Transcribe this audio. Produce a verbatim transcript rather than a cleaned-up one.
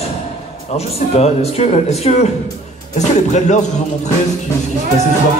Alors je sais pas, est-ce que, est-ce que, est-ce que les Breadlords vous ont montré ce qui, ce qui se passait ce soir?